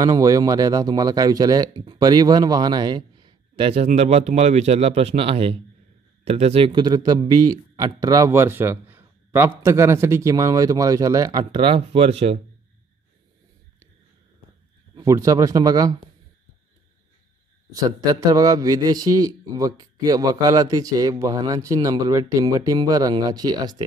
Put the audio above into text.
वयोमर्यादा तुम्हाला काय विचारलं आहे? परिवहन वाहन आहे, त्याच्या संदर्भात तुम्हाला विचारलेला प्रश्न आहे. तर त्याचं योग्य उत्तर बी, 18 वर्ष. प्राप्त करण्यासाठी किमान वय तुम्हाला विचारलं आहे 18 वर्ष. पुढचा प्रश्न बघा, 77 बघा, विदेशी वकालतीचे वाहनांची नंबर प्लेट टिंबटिंब रंगाची असते.